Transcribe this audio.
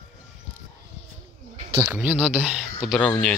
Так, мне надо подровнять.